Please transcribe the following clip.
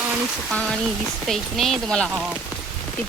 पाणी पाणी दिसतंय की नाही तुम्हाला?